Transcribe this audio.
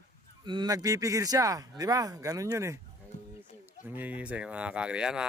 Nagpipigil siya, di ba? Ganun yun eh. Nangingising mga kaagri. Yan mga